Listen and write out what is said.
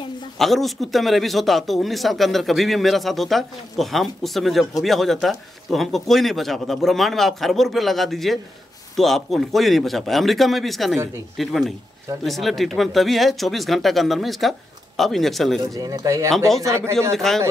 अगर उस कुत्ते में रेबीज होता तो 19 साल के अंदर कभी भी मेरा साथ होता तो हम उस समय जब फोबिया हो जाता तो हमको कोई नहीं बचा पाता। ब्रह्मांड में आप खरबों रुपये लगा दीजिए तो आपको कोई नहीं बचा पाया। अमेरिका में भी इसका नहीं है ट्रीटमेंट नहीं, तो इसलिए ट्रीटमेंट तभी है 24 घंटा के अंदर में इसका आप इंजेक्शन ले लीजिए। हम बहुत सारे वीडियो में दिखाएं।